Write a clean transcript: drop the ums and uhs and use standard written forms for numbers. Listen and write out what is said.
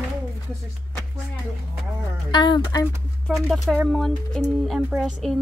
No, because it's too hard. I'm from the Fairmont in Empress Inn.